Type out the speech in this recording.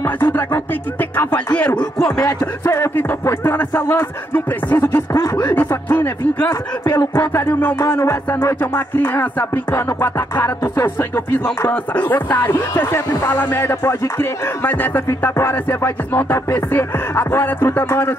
Mas o dragão tem que ter cavalheiro. Comédia, sou eu quem tô portando essa lança. Não preciso de escudo, isso aqui não é vingança. Pelo contrário, meu mano, essa noite é uma criança brincando com a cara do seu sangue, eu fiz lambança. Otário, cê sempre fala merda, pode crer. Mas nessa fita agora cê vai desmontar o PC. Agora, truta, mano,